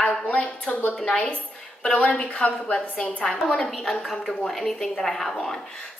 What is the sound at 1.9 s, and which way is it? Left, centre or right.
A woman's voice, left.